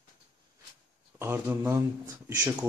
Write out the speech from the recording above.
Ardından işe.